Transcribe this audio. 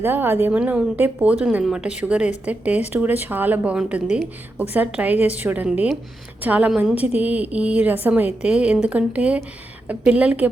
అది ఏమన్నా ఉంటే పోతుందన్నమాట. షుగర్ వేస్తే టేస్ట్ కూడా చాలా బాగుంటుంది. ఒకసారి ట్రై చేసి చూడండి, చాలా మంచిది ఈ రసం అయితే. ఎందుకంటే పిల్లలకి.